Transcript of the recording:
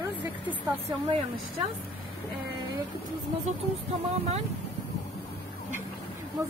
Yakıt istasyonuna yanaşacağız. Yakıtımız, mazotumuz tamamen.